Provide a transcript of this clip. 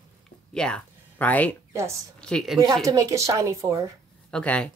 Yeah, right? Yes. We have to make it shiny for her. Okay.